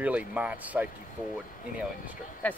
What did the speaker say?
Really march safety forward in our industry. That's